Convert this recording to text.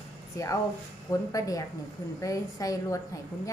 สิเอาขนปลาแดกนี่ขึ้นไปใส่รถให้คุณย